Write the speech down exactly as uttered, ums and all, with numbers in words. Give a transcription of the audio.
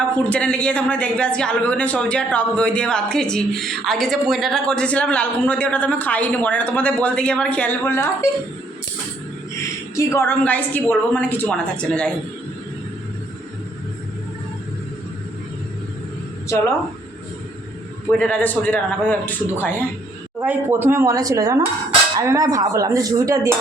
Food চ্যানেলে গিয়ে তোমরা দেখবে আজকে আলু বেগুনের সবজি আর টক দই দিয়ে ভাত খেয়েছি। আগে যে পুঁইটাটা করেছিলাম লাল কুমড়ো দিয়ে, ওটা তো আমি খাইনি, মনে না তোমাদের বলতে গিয়ে আমার খেয়াল পড়লো। কি গরম গাইস, কি বলবো, মানে কিছু মনে থাকছে না। যাই হোক, চলো পুঁইটা যে সবজিটা রান্না করে একটু শুধু খাই। হ্যাঁ ভাই, প্রথমে মনে ছিল জানো, আমি ভাবলাম যে ঝুড়িটা দিয়ে।